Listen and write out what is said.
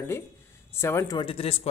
అండి. 723 స్క్వేర్.